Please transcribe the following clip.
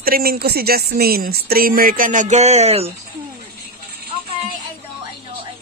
Streamin ko si Jasmine. Streamer ka na, girl. Okay, I know, I know, I